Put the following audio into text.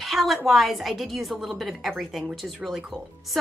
Palette-wise, I did use a little bit of everything, which is really cool.